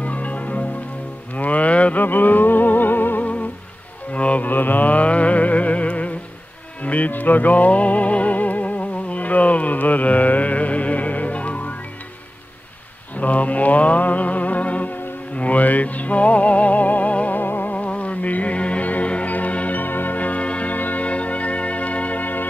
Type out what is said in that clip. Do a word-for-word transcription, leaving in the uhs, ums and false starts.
Where the blue of the night meets the gold of the day, someone waits for me.